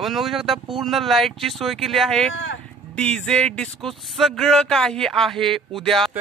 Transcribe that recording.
आपण बघू शकता, पूर्ण लाईटची सोय केली आहे, डीजे, डिस्को सगळं काही आहे उद्या.